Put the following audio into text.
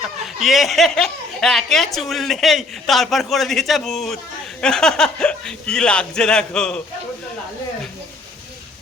ইয়ে একে চুল নেই, তারপর করে দিয়েছে ভূত। কি লাগছে দেখো।